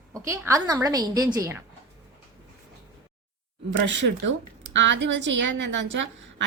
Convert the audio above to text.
Okay, അത് നമ്മൾ maintain ചെയ്യണം. ബ്രഷ് ഇട്ടു. ആദ്യം അത് ചെയ്യാൻ എന്താണെന്ന് വെച്ചാൽ